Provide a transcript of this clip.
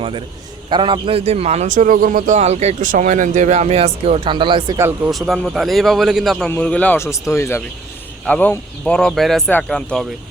আমাদের। কারণ আপনি যদি মানুষের রোগের মতো হালকা একটু সময় নেন যে আমি আজকে ঠান্ডা লাগছে কালকে ওষুধ আনবো, তাহলে এইভাবে হলে কিন্তু আপনার মুরগিগুলো অসুস্থ হয়ে যাবে এবং বড় ভাইরাসে আক্রান্ত হবে।